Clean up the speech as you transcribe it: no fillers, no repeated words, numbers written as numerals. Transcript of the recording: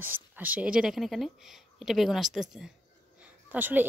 আসে। এই যে দেখেন এখানে এটা বেগুন আসতেছে। তো আসলে।